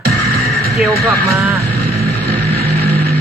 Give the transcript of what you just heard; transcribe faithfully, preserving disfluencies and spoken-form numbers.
เกลกลับมา